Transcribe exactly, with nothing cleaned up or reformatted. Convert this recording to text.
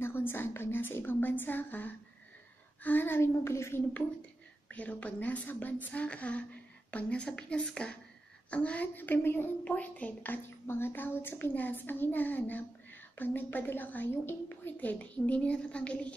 Na kung saan pag nasa ibang bansa ka, hahanapin mo Filipino food. Pero pag nasa bansa ka, pag nasa Pinas ka, ang hahanapin mo yung imported at yung mga tao sa Pinas ang hinahanap. Pag nagpadala ka, yung imported, hindi nila tatangkilikin.